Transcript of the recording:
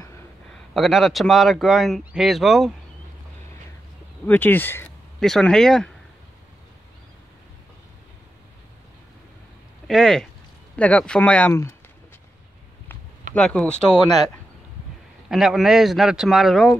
I got another tomato growing here as well, which is this one here. Yeah, they got from my local store and that. And that one there is another tomato as well.